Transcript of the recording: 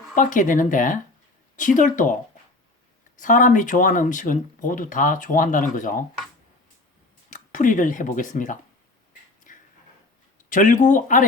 받게 되는데 쥐들도 사람이 좋아하는 음식은 모두 다 좋아한다는 거죠. 풀이를 해보겠습니다. 절구 아래.